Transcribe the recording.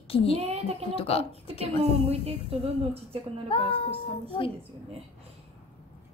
気にねえ、タケノコ大きくても剥いていくとどんどんちっちゃくなるから少し寂しいですよね。